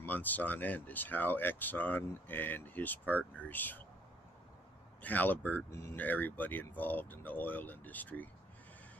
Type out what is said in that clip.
Months on end, is how Exxon and his partners, Halliburton, everybody involved in the oil industry,